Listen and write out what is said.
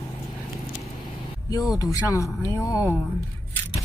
又堵上了，哎呦！